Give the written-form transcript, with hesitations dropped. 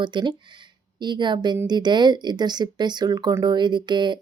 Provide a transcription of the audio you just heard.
ಈಗ ಬೆಂದಿದೆ. ಇದರ ಸಿಪ್ಪೆ ಸುಲ್ಕೊಂಡು ಇದಕ್ಕೆ.